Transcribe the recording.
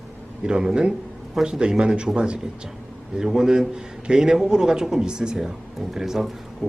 이러면은 훨씬 더 이마는 좁아지겠죠. 요거는 개인의 호불호가 조금 있으세요. 그래서.